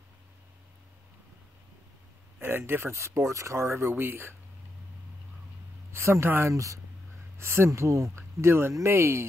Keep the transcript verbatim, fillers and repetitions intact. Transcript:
And a different sports car every week. Sometimes simple Dylan Mays.